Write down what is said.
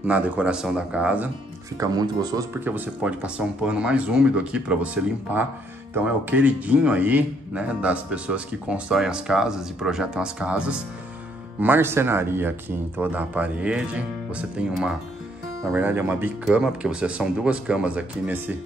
Na decoração da casa. Fica muito gostoso porque você pode passar um pano mais úmido aqui para você limpar. Então é o queridinho aí, né, das pessoas que constroem as casas e projetam as casas. Marcenaria aqui em toda a parede. Você tem uma, na verdade é uma bicama, porque você são duas camas aqui nesse